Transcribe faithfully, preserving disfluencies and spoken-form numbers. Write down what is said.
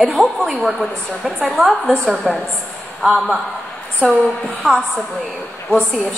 And hopefully work with the Serpents. I love the Serpents. Um, so possibly, we'll see if